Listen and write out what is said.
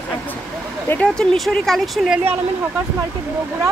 আচ্ছা, এটা হচ্ছে মিশরি collection, railway Alamin hawkers market, Bogura.